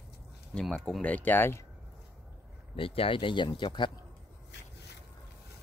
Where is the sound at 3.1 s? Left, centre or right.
Left.